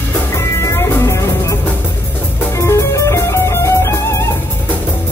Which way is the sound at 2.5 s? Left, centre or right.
Left.